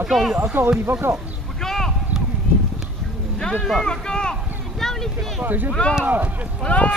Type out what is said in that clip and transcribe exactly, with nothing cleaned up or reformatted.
Encore, encore Olive, encore. Te jette pas. Te jette pas.